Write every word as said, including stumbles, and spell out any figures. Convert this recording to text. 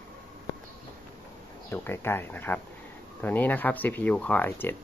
ดูใกล้ๆนะครับ ตัวนี้นะครับ ซี พี ยู Core ไอ เจ็ด